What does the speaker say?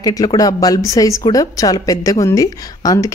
ప్యాకెట్లో కూడా bulb size కూడా చాలా పెద్దగా ఉంది. అందుకే.